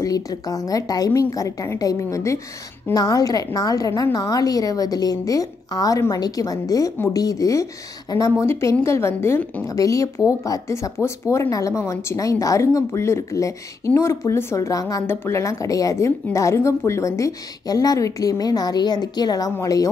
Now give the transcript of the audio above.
சொல்லிட்டு இருக்காங்க. டைமிங் கரெக்டான டைமிங் வந்து 4:30, 4:30னா 4:20லேருந்து 6 மணிக்கு வந்து முடியுது. நம்ம வந்து பெண்கள் வந்து வெளியே பார்த்து சப்போஸ் போகிற நிலமை வந்துச்சுன்னா இந்த அருங்கம்புல் இருக்குல்ல, இன்னொரு புல் சொல்கிறாங்க, அந்த புல்லெல்லாம் கிடையாது. இந்த அருங்கம்புல் வந்து எல்லார் வீட்லேயுமே நிறைய அந்த கீழெல்லாம் முளையும்.